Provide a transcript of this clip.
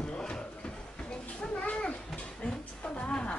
Vent på meg. Vent på deg.